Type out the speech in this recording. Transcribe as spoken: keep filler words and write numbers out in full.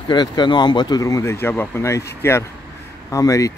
Cred că nu am bătut drumul degeaba până aici, chiar am meritat.